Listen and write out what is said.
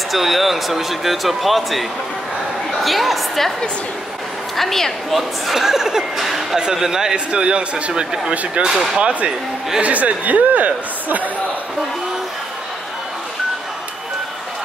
Still young, so we should go to a party. Yes, definitely. I mean, What? I said the night is still young, so we should go to a party. And she said yes.